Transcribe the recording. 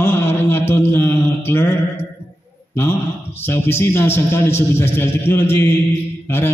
Ara ang aton clerk, no? Sa opisina sa College of Industrial Technology, ara.